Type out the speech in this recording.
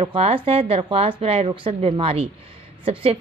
दरख्वास्त है, दरख्वास्त बराए रुखसत बीमारी। सबसे।